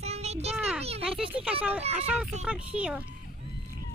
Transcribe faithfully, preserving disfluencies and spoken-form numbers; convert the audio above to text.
Da, dar să știi că așa, așa o să fac și eu.